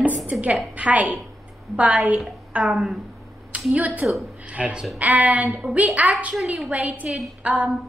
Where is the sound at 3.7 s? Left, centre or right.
Right.